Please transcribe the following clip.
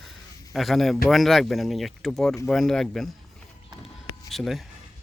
এখানে বয়ান রাখবেন, উনি একটু পর বয়ান রাখবেন আসলে।